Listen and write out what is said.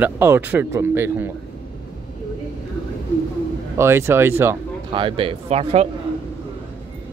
的二次准备通过。21次21次，台北发车。